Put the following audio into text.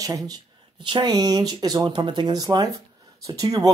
Change. The change is the only permanent thing in this life. So to your world.